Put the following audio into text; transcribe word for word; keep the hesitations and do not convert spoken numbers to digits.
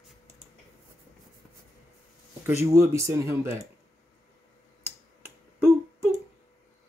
'Cause you would be sending him back. Boop, boop.